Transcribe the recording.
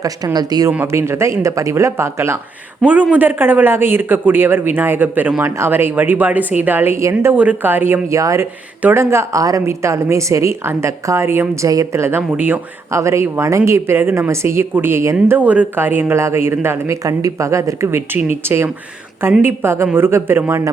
கஷ்டங்கள் தீரும் அப்படின்றத இந்த பதிவில் பார்க்கலாம். முழு முதற் கடவுளாக இருக்கக்கூடியவர் விநாயகப் பெருமான். அவரை வழிபாடு செய்தாலே எந்த ஒரு காரியம் யார் தொடங்க ஆரம்பித்தாலுமே சரி, அந்த காரியம் ஜெயத்தில் தான் முடியும். அவரை வணங்கிய பிறகு நம்ம செய்யக்கூடிய எந்த ஒரு காரியங்களாக இருந்தாலுமே கண்டிப்பாக அதற்கு வெற்றி நிச்சயம். கண்டிப்பாக முருகப்பெருமான்.